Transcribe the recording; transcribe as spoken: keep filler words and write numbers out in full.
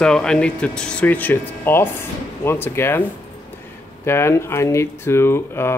So I need to switch it off once again. Then I need to uh,